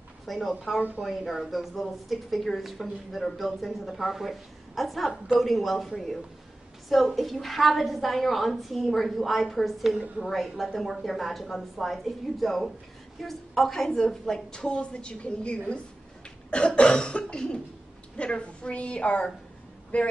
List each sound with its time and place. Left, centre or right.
0.3 s a woman's voice: centre; by 20.1 s left